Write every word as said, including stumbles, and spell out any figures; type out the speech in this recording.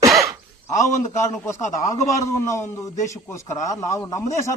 ಆ ಒಂದು ಕಾರಣಕ್ಕೋಸ್ಕರ, ಅದು ಆಗಬಾರದು ಅನ್ನೋ ಒಂದು ಉದ್ದೇಶಕ್ಕೋಸ್ಕರ ನಾವು ನಮ್ಮದೇ.